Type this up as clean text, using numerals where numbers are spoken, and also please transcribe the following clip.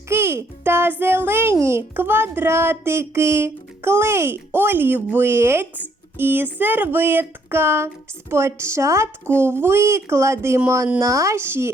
Та зелені квадратики, клей олівець і серветка. Спочатку викладемо наші